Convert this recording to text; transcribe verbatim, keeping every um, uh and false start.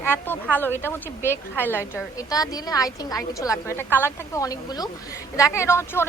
এত ভালো। এটা হচ্ছে বেক হাইলাইটার। এটা দিলে I think আর কিছু লাগবে না। এটা কালার থাকবে অনেকগুলো। দেখা, এটা হচ্ছে অনেক।